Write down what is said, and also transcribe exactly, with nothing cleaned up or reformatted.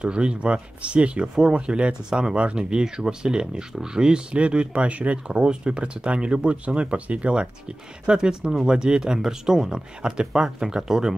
Жизнь во всех ее формах является самой важной вещью во Вселенной, что жизнь следует поощрять к росту и процветанию любой ценой по всей галактике. Соответственно, он владеет Эмберстоуном, артефактом, который